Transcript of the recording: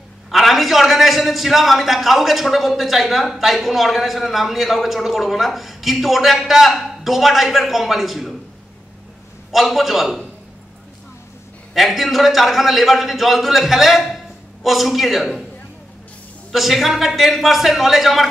আর আমি যে অর্গানাইজেশনে ছিলাম, আমি তা কাউকে ছোট করতে চাই না, তাই কোনো অর্গানাইজেশনের নাম নিয়ে কাউকে ছোট করবো না, কিন্তু ওটা একটা ডোবা টাইপের কোম্পানি ছিল, অল্প জল। একদিন ধরে চারখানা লেবার যদি জল তুলে ফেলে ও শুকিয়ে যাবে। তো সেখানকার 10% নলেজ আমার।